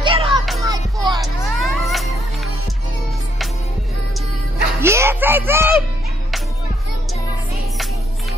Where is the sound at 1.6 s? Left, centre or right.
Centre.